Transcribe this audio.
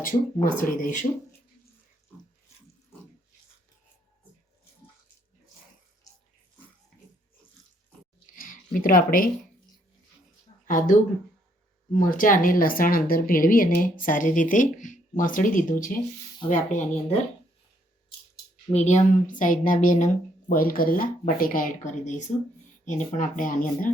પાછું મસળી દઈશું. મિત્રો, આપણે આદુ, મરચાં અને લસણ અંદર ભેળવી અને સારી રીતે મસળી દીધું છે. હવે આપણે આની અંદર મીડિયમ સાઇઝના બે નંગ બોઇલ કરેલા બટેકા એડ કરી દઈશું. એને પણ આપણે આની અંદર.